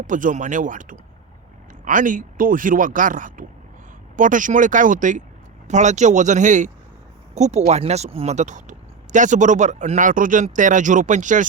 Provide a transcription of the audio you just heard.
जोमाने वाढतो आणि तो हिरवागार राहतो. पोटॅशमुळे काय होते, फळाचे वजन हे खूप वाढण्यास मदत होतो. त्याचबरोबर नायट्रोजन 13-045.